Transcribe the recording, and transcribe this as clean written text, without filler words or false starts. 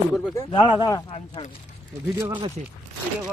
দাঁড়া দাঁড়া, আমি ছাড়বো। ভিডিও করতেছি।